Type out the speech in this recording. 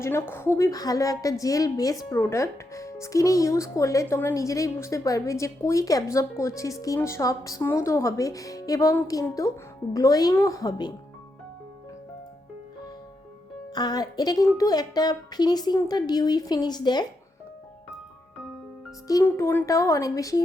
জন্য খুবই ভালো একটা jail base product. স্কিনে ইউজ করলে তোমরা নিজেরাই বুঝতে পারবে যে কুইক অ্যাবজর্ব করছে, স্কিন সফট স্মুথও হবে এবং কিন্তু গ্লোয়িংও হবে। আর এটা কিন্তু একটা ফিনিশিংটা ডিউই ফিনিশ দেয়, স্কিন টোনটাও অনেক বেশি।